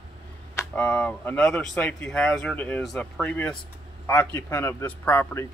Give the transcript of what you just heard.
Another safety hazard is a previous occupant of this property.